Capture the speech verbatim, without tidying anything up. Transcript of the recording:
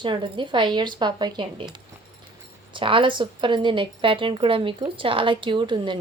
ఉంటుంది five years పాపకి అండి. చాలా సూపర్ ఉంది. నెక్ ప్యాటర్న్ కూడా మీకు చాలా క్యూట్ ఉందండి.